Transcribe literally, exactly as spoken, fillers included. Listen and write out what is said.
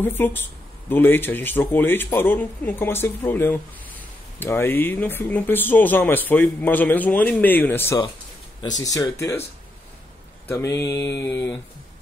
Refluxo do leite. A gente trocou o leite, parou, nunca mais teve problema. Aí não, não precisou usar, mas foi mais ou menos um ano e meio nessa, nessa incerteza. Também.